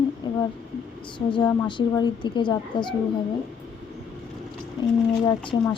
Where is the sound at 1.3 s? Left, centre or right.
Centre.